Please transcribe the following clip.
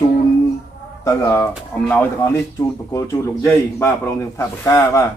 ជូនទៅអំណោយទាំងអស់នេះជូនប្រគល់ជូនលោកយាយបាទព្រមទាំងថវិកាបាទ។